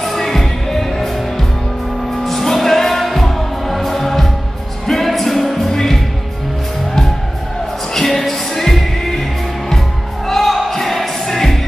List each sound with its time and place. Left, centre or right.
0.0 s music: centre
2.2 s music: centre
5.7 s music: centre
7.9 s music: centre
10.2 s music: centre